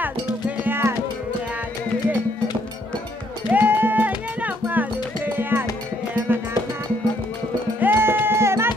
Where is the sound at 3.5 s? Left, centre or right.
Right.